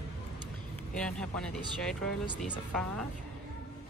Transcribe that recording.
If you don't have one of these jade rollers, these are 5.